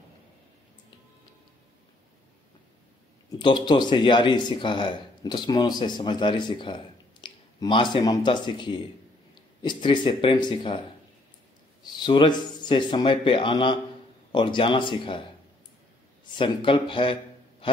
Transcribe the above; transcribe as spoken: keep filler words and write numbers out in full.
दोस्तों से यारी सीखा है, दुश्मनों से समझदारी सीखा है, माँ से ममता सीखी है, स्त्री से प्रेम सीखा है, सूरज से समय पे आना और जाना सीखा है। संकल्प है।